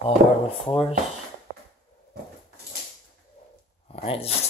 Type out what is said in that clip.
All hardwood floors. Alright, this is